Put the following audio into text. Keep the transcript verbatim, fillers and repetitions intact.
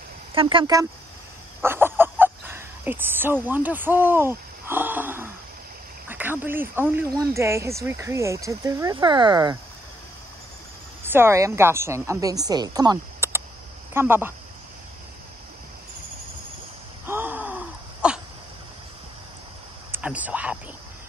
Come, come, come. It's so wonderful. I can't believe only one day has recreated the river. Sorry, I'm gushing. I'm being silly. Come on. Come, Baba. Oh, I'm so happy.